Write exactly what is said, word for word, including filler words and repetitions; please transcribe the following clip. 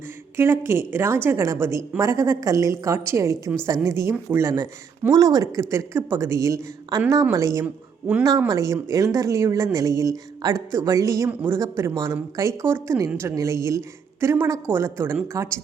கிழக்கே ராஜகணபதி மரகத கல்லில் காட்சியளிக்கும் சந்நிதியும் உள்ளன. மூலவருக்கு தெற்கு பகுதியில் அண்ணாமலையும் உண்ணாமலையும் எழுந்தருளியுள்ள நிலையில் அடுத்து வள்ளியும் முருகப்பெருமானும் கைகோர்த்து நின்ற நிலையில் திருமண கோலத்துடன் காட்சி.